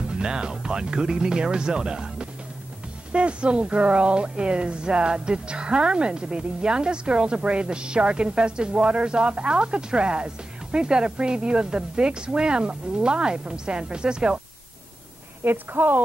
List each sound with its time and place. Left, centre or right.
0.1 s speech: centre
15.4 s a woman's voice: right